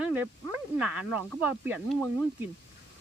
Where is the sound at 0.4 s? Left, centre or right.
Centre.